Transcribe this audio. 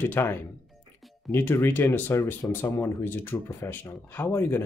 To time, need to retain a service from someone who is a true professional. How are you going